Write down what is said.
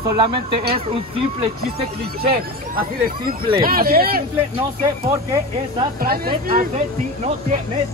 Solamente es un simple chiste cliché, así de simple. Así de simple, no sé por qué esas frases haces si no tienes.